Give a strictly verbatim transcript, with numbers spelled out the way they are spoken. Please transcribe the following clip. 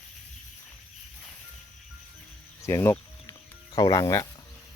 เสียงนก เข้ารังแล้ว